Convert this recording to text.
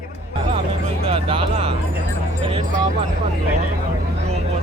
พาไปเบิ่งแต่ดารา ไปเห็นบ่าวบ้านฟันหลอโยมบน